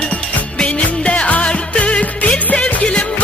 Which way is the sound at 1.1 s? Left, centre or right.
Left.